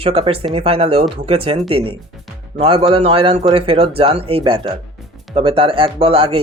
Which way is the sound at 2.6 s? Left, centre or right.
Right.